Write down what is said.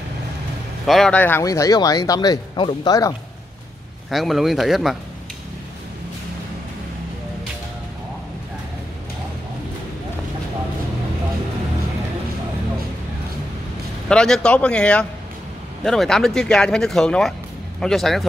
Khỏi ra đây hàng nguyên thủy không mà, yên tâm đi, không đụng tới đâu. Hàng của mình là nguyên thủy hết mà. Cái đó nhất tốt đó nghe không? Nhớ là 18 lít chiếc ga chứ không phải nhất thường đâu á. Không cho xài nhất thường.